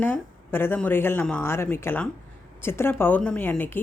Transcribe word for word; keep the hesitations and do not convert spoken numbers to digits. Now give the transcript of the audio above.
விரத முறைகள் நம்ம ஆரம்பிக்கலாம். சித்ரா பௌர்ணமி அன்னைக்கு.